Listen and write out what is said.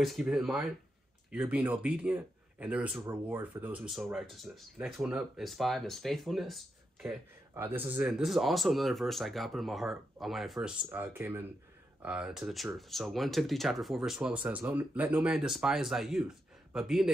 Always keep it in mind, you're being obedient, and there is a reward for those who sow righteousness. Next one up is 5, is faithfulness. Okay, this is also another verse I got put in my heart when I first came in to the truth. So 1 Timothy chapter 4, verse 12 says, let no man despise thy youth, but be an